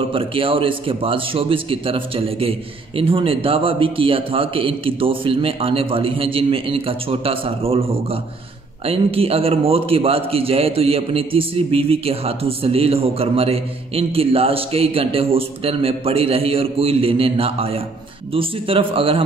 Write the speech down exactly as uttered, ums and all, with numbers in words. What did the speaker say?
पर किया और इसके बाद शोबिज़ की तरफ चले गए। इन्होंने दावा भी किया था कि इनकी दो फिल्में आने वाली हैं जिनमें इनका छोटा सा रोल होगा। इनकी अगर मौत की बात की जाए तो ये अपनी तीसरी बीवी के हाथों जलील होकर मरे। इनकी लाश कई घंटे हॉस्पिटल में पड़ी रही और कोई लेने ना आया। दूसरी तरफ अगर हम।